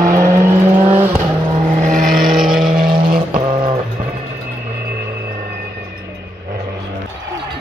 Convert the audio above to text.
(no speech)